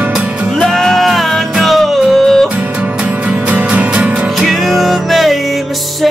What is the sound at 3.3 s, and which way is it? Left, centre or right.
Music, centre.